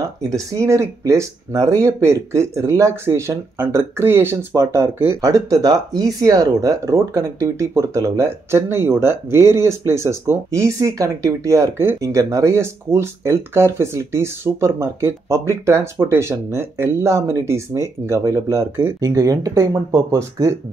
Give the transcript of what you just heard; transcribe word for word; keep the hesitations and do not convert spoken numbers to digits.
இந்த சீனரிக் பிளேஸ் நிறைய பேருக்கு relaxation and recreation ஸ்பாட்டா இருக்கு. அடுத்ததா ஈசிஆரோட ரோட் கனெக்டிவிட்டி பொறுத்தளவுல சென்னையோட வேரியஸ் பிளேசஸ்க்கும் ஈஸி கனெக்டிவிட்டியா இருக்கு. இங்க நிறைய schools, health care facilities, super market, public transportation எல்லா அம்யூனிட்டிஸுமே இங்க அவைலபிளா இருக்கு. இங்க என்டர்டைன்மெண்ட் பர்பஸ்க்கு.